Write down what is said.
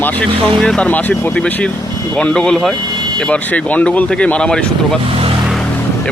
মাসির সঙ্গে তার মাসির প্রতিবেশীর গণ্ডগোল হয়। এবার সেই গণ্ডগোল থেকেই মারামারি সূত্রপাত।